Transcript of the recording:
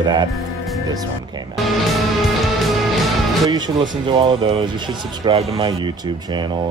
That, this one came out. So you should listen to all of those. You should subscribe to my YouTube channel.